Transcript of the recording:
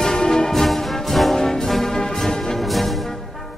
(no speech)